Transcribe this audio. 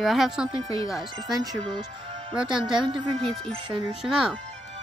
I have something for you guys. Adventure rules. Wrote down 7 different tips each trainer should know.